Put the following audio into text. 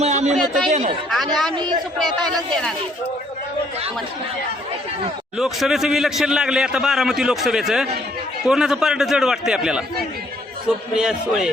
आम्ही मतं देणार. आणि आम्ही सुप्रियाताईलाच देणार आहे. लोकसभेचं इलेक्शन लागले आता बारामती लोकसभेचं, कोणाचं पारडं जड वाटतंय आपल्याला? सुप्रिया सुळे.